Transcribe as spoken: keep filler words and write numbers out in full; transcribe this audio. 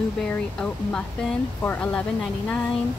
Blueberry oat muffin for eleven ninety-nine.